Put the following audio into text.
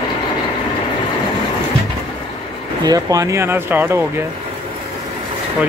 यह पानी आना स्टार्ट हो गया है। और।